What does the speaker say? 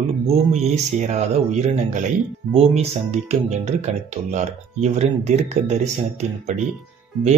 பூமியை சேராத உயிரினங்களை பூமி சந்திக்கும் என்று கணித்துள்ளார். இவரின் தீர்க்க தரிசனத்தின்படி.